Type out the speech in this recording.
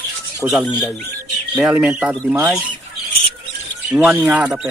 Coisa linda aí. Bem alimentado demais. Uma ninhada, pessoal.